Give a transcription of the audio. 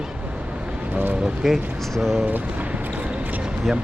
Okay, so yan.